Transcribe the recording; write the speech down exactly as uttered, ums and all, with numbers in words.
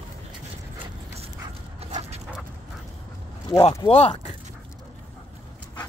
Walk, walk.